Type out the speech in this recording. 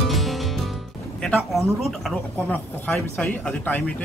এটা অনুৰোধ আৰু অকণমান সহায় বিচাৰি আজি টাইম।